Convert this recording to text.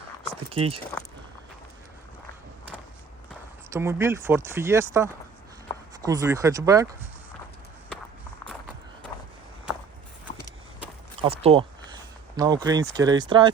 Ось такий автомобіль Ford Fiesta в кузові хетчбек. Авто на українській реєстрації.